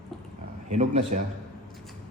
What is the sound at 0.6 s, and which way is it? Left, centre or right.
Speech, centre.